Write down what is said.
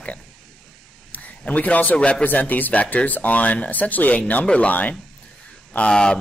And we can also represent these vectors on essentially a number line.